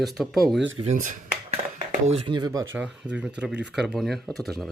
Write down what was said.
Jest to połysk, więc połysk nie wybacza. Gdybyśmy to robili w karbonie, a to też nawet.